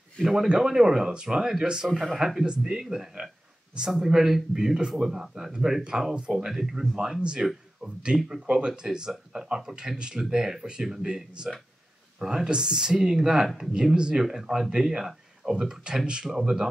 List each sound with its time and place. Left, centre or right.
0.2 s speech: centre
2.4 s speech: centre
7.2 s speech: centre